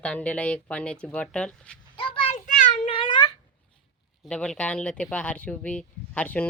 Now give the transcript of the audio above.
आणलेला एक पाण्याची बॉटल. डबल काय आणलं ते पहा. हर्षू बी हर्षू.